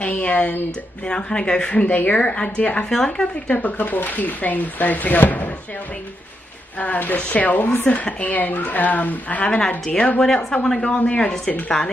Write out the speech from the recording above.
And then I'll kind of go from there. I feel like I picked up a couple of cute things though to go with the shelving, the shelves, and I have an idea of what else I want to go on there. I just didn't find